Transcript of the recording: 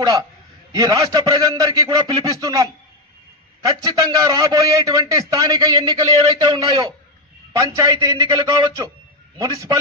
కూడా ఈ రాష్ట్ర ప్రజలందరికీ కూడా పిలిపిస్తున్నాం. ఖచ్చితంగా రాబోయేటువంటి స్థానిక ఎన్నికలు ఏవైతే ఉన్నాయో, పంచాయతీ ఎన్నికలు కావచ్చు, మున్సిపల్.